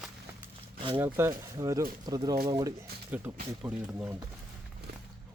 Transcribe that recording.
അങ്ങനത്തെ ഒരു പ്രതിരോധം കൂടി കിട്ടും ഈ പൊടി ഇടുന്നതുകൊണ്ട്.